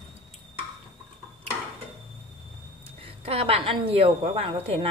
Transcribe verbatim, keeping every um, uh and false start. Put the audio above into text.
Các bạn ăn nhiều các bạn có thể làm.